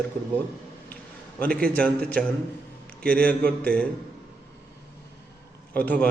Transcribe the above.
করব। অনেকে জানতে চান কেরিয়ার করতে অথবা।